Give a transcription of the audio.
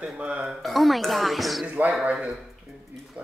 Oh my gosh. It's light right here. It's